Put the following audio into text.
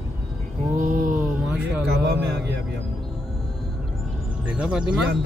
ओ माशाअल्लाह, काबा में आ गया अभी हम। देखा फातिमा?